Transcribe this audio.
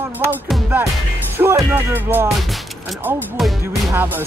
Welcome back to another vlog. And oh boy, do we have a